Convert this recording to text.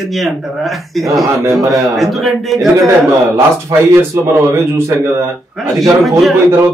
అంటారా? ఎందుకంటే last 5 years లో మనం అవే చూసాం కదా, అధికారం కోల్పోయిన తర్వాత.